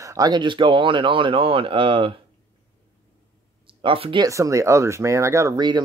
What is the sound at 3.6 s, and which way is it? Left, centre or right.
Speech, right.